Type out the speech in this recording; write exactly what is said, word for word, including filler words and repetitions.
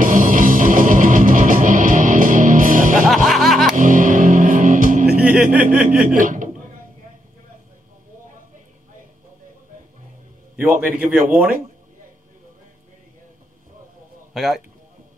You want me to give you a warning? Okay.